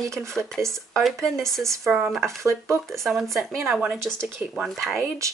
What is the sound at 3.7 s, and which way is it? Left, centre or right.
Speech, centre.